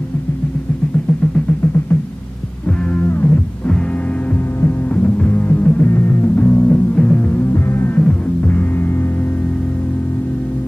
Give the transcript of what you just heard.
(no speech)